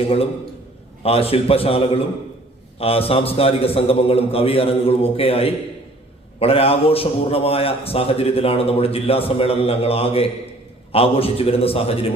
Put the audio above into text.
ങ്ങളും ശില്പശാലകളും സാംസ്കാരിക സംഗമങ്ങളും കവിയരങ്ങുകളും ഒക്കെയായി വളരെ ആഘോഷപൂർണമായ സാഹചര്യത്തിലാണ് നമ്മുടെ ജില്ലാ സമ്മേളനം ഞങ്ങളാകെ ആഘോഷിച്ചു വരുന്ന സാഹചര്യം.